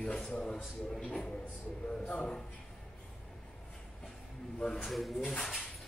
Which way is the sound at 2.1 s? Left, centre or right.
Left.